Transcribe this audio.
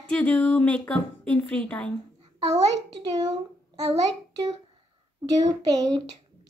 To do makeup in free time. I like to do paint.